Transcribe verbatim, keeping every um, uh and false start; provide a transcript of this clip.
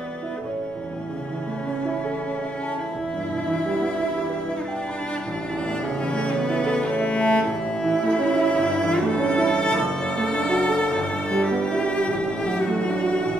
(no speech)